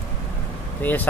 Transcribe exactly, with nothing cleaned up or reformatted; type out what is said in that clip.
तो ये।